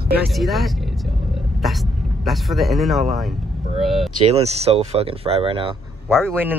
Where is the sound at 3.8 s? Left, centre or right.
Centre.